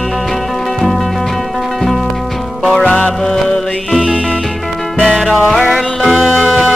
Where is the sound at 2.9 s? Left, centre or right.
Centre.